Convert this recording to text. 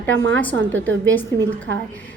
মাস অন্তত breast milk খাওয়ায়।